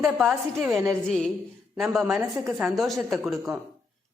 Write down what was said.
இந்த positive energy நம்ம மனசுக்கு சந்தோஷத்தை கொடுக்கும்.